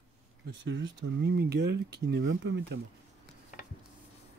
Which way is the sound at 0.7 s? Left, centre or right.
Right.